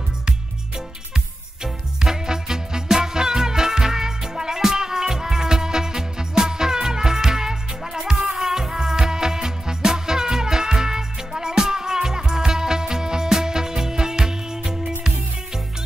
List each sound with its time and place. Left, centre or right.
1.1 s music: centre